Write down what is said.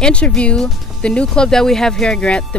Interview the new club that we have here at Grant, the